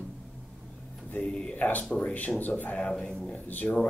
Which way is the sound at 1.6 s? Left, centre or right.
Left.